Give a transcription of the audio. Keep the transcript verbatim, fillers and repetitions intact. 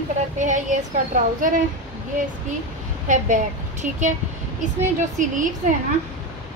Colour पे है। ये इसका ट्राउज़र है, ये इसकी है बैक, ठीक है। इसमें जो स्लीव्स है ना।